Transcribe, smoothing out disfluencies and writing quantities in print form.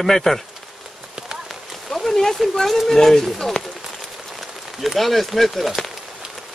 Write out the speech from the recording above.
Metar. Boban, ja sam glavna Ne vidi. 11 metara.